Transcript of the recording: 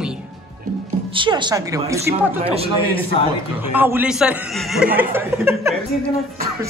Ce e așa greu? E scuipatul tău. Și la mine niște vodcă. A, ulei sare.